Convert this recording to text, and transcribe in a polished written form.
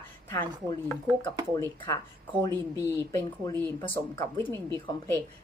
ทานโคลีนคู่กับโฟลิกค่ะ โคลีน B เป็นโคลีนผสมกับวิตามิน B complex.